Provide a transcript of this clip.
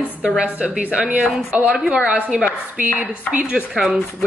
The rest of these onions. A lot of people are asking about speed. Speed just comes